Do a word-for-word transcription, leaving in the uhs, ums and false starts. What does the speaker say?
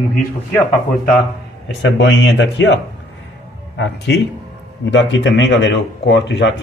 Um risco aqui, ó, pra cortar essa bainha daqui, ó. Aqui. O daqui também, galera, eu corto já aqui.